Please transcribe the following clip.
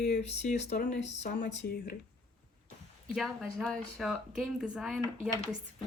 Всі сторони саме цієї гри. Я вважаю, що геймдизайн як дисципліна.